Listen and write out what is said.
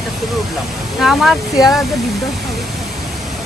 আমার চেহারা যে বিধ্বস্ত অবস্থা।